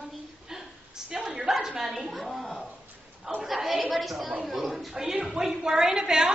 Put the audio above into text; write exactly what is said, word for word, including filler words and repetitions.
Stealing your lunch money? Wow. Okay. Anybody stealing your lunch? Are you, what are you worrying about?